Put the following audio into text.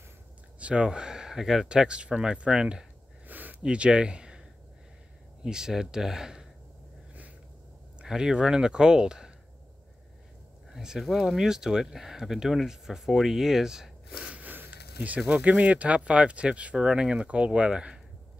So I got a text from my friend EJ. He said, how do you run in the cold? I said, well, I'm used to it. I've been doing it for 40 years. He said, well, give me your top 5 tips for running in the cold weather.